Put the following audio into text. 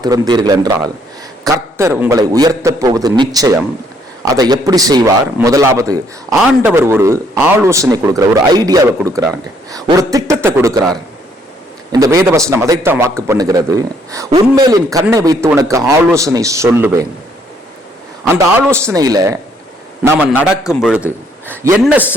காத்திருந்தீர்கள் என்றால் கர்த்தர் உங்களை உயர்த்தப் போவது நிச்சயம். அதை எப்படி செய்வார்? முதலாவது ஆண்டவர் ஒரு ஆலோசனை கொடுக்கிறார், ஒரு ஐடியாவை கொடுக்கிறாருங்க, ஒரு திட்டத்தை கொடுக்கிறார். இந்த வேதவசனம் அதைத்தான் வாக்கு பண்ணுகிறது. உன்மேல் என் கண்ணை வைத்து உனக்கு ஆலோசனை சொல்லுவேன். அந்த ஆலோசனையில நாம நடக்கும் பொழுது என்ன